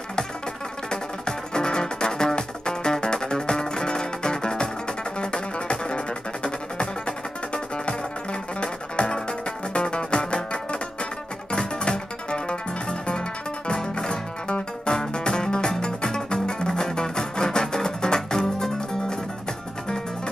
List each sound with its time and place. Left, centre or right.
0.8 s music: centre